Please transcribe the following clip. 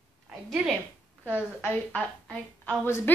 I didn't because I was busy.